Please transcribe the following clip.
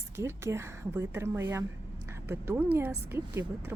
Скільки витримає петунія, скільки витримає.